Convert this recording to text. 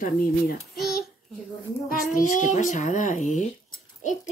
También, mira. Sí. Ostras, qué pasada, ¿eh?